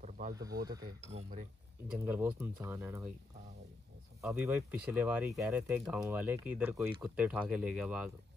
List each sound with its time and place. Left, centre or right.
0.4 s speech: centre
1.1 s speech: right
2.0 s speech: centre
4.2 s speech: centre